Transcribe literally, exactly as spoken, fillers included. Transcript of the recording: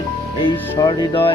এই সহৃদয়।